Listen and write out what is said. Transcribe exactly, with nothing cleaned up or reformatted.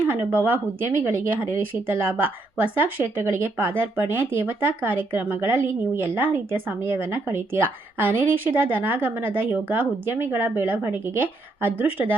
ಅನುಭವ, ಉದ್ಯಮಿಗಳಿಗೆ ಅನಿರೀಕ್ಷಿತ ಲಾಭ, ಹೊಸ ಕ್ಷೇತ್ರಗಳಿಗೆ ಪಾದಾರ್ಪಣೆ, ದೇವತಾ ಕಾರ್ಯಕ್ರಮಗಳಲ್ಲಿ ನೀವು ಎಲ್ಲ ರೀತಿಯ ಸಮಯವನ್ನು ಕಳೀತೀರಾ. ಅನಿರೀಕ್ಷಿತ ಧನಾಗಮನದ ಯೋಗ, ಉದ್ಯಮಿಗಳ ಬೆಳವಣಿಗೆಗೆ ಅದೃಷ್ಟದ.